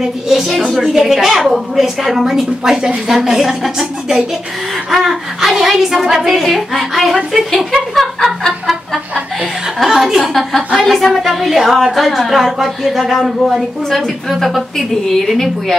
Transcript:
SLC दिँदै थिएँ क्या, अब बुढेसकालमा पनि पैसा दिँदा एसएलसी दिँदै थिएँ। अनि अहिलेसम्म तपाईँले चलचित्रहरू कतिवटा गाउनुभयो? अनि कुन चलचित्र त कति धेरै नै पुग्यो।